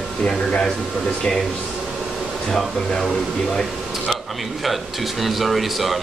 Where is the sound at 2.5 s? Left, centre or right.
Centre.